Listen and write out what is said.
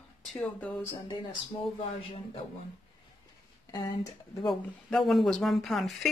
Two of those, and then a small version, that one. And that one was £1.50.